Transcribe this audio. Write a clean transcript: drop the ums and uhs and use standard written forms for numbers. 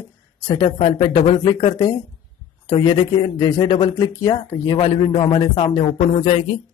Setup file पे double click करते हैं। तो ये देखिए, जैसे डबल क्लिक किया तो ये वाली विंडो हमारे सामने ओपन हो जाएगी।